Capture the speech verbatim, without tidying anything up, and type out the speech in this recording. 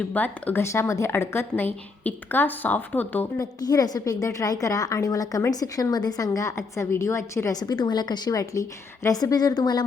अजिबात घशामध्ये अडकत नाही, इतका सॉफ्ट होतो. नक्की ही रेसिपी एकदा ट्राय करा आणि मला कमेंट सेक्शनमध्ये सांगा आजचा व्हिडिओ, आजची रेसिपी तुम्हाला कशी वाटली. रेसिपी जर तुम्हाला